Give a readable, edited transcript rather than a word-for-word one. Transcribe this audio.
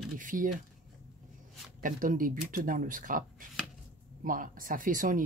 Les filles, quand on débute dans le scrap, voilà, ça fait son